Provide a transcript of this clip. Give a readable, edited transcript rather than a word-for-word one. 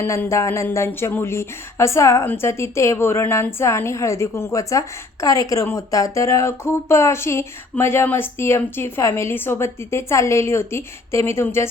नंदा, नंदांच्या मुली असा आमचा तिथे बोरणांचा आणि हळदी कुंकवाचा कार्यक्रम होता. तर खूप अशी मजा मस्ती आमची फॅमिलीसोबत तिथे चाललेली होती. ते मी तुमच्या.